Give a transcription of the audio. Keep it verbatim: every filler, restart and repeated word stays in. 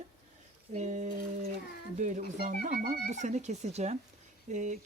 Ee, böyle uzandı ama bu sene keseceğim. Ee,